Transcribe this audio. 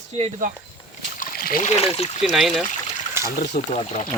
68 தான். எங்கே 69? Under suit வாட்டரா?